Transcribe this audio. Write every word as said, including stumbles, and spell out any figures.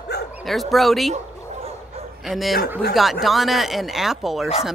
There's Brody. And then we've got Donna and Apple or something.